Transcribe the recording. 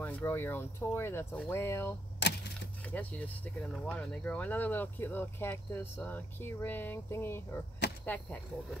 Want to grow your own toy. That's a whale. I guess you just stick it in the water and they grow. Another little cute little cactus key ring thingy or backpack holder.